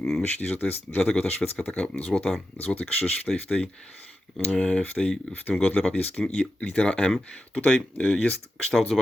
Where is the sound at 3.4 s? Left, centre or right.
Left.